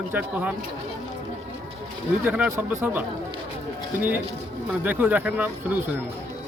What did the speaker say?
পঞ্চায়েত প্রধান উনি তো এখানে সর্বেসর্বা, তিনি মানে দেখেও দেখেন না, শুনেও শোনেন না।